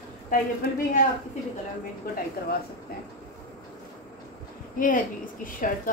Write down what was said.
टाइएबल भी है, आप किसी भी कलर में इनको टाई करवा सकते हैं। ये है जी इसकी शर्ट का।